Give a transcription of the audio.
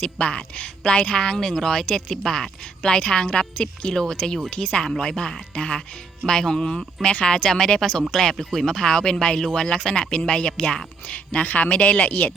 10 บาท ปลายทาง 170 บาท ปลายทางรับ 10 กิโลจะอยู่ที่ 300 บาทนะคะ ใบของแม่ค้าจะไม่ได้ผสมแกลบหรือขุยมะพร้าวเป็นใบล้วนลักษณะเป็นใบหยาบๆนะคะ ไม่ได้ละเอียด